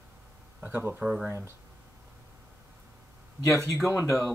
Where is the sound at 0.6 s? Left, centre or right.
Right.